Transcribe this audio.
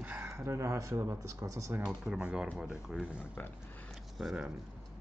I don't know how I feel about this card. It's not something I would put in my Gardevoir deck or anything like that. But